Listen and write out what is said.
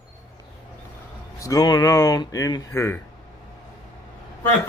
What's going on in here?